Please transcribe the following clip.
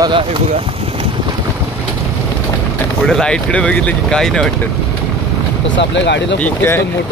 बघा, हे बघा, पुढे लाईटकडे बघितलं की काही नाही वाटत. तसं आपल्या गाडीला ठीक आहे.